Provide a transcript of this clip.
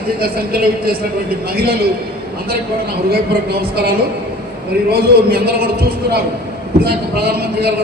అధిక సంఖ్యలో ఇచ్చేసినటువంటి మహిళలు అందరికీ కూడా నా హృదయపూర్వక నమస్కారాలు. మరి ఈరోజు మీ అందరూ కూడా చూస్తున్నారు, ఇప్పుడు దాకా ప్రధానమంత్రి గారు.